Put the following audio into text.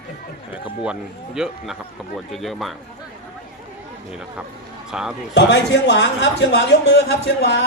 แต่ขบวนเยอะนะครับขบวนจะเยอะมาก นี่นะครับ สาธุ ต่อไปเชียงหวางครับ เชียงหวางยกมือครับ เชียงหวา